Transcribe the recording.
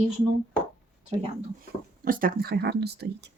Ніжну троянду. Ось так нехай гарно стоїть.